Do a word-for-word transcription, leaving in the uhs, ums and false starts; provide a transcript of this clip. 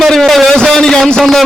వ్యవసాయానికి అనుసంధానం.